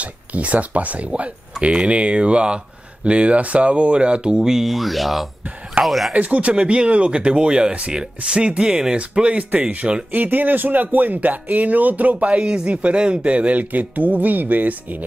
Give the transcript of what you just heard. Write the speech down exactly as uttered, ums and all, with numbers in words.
Quizás pasa igual. Eneba le da sabor a tu vida. Ahora, escúchame bien lo que te voy a decir. Si tienes PlayStation y tienes una cuenta en otro país diferente del que tú vives y